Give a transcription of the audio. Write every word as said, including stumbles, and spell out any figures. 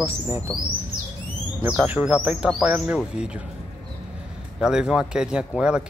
Acidente, ó. Meu cachorro já tá atrapalhando meu vídeo. Já levei uma quedinha com ela.